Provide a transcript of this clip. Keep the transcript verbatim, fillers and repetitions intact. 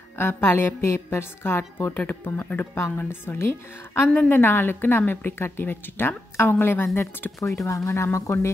பழைய papers cardboard எடுப்போம் எடுப்பாங்கன்னு சொல்லி அந்தந்த நாளுக்கு நம்ம இப்படி கட்டி வச்சுட்டா அவங்களே வந்து எடுத்துகிட்டு போயிடுவாங்க. நம்ம கொண்டு.